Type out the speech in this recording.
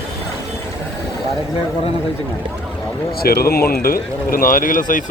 ചെറുതുമുണ്ട്, ഒരു 4 kilo size.